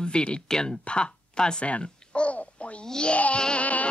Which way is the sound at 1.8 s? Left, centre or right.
Left.